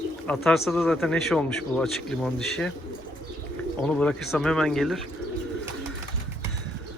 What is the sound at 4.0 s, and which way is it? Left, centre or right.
Speech, centre.